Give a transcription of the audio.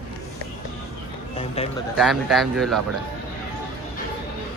Time time બધા. Time જોઈ લો આપણે.